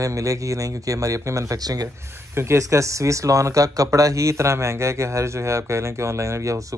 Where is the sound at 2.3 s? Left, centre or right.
Right.